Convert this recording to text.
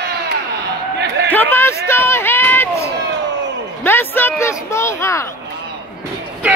Come on, Stonehenge! Mess up his mohawk.